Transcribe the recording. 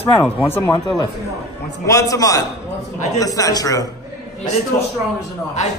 Reynolds, once a month I lift. Once a month. Once a month. That's not true. He's still strong as an ox.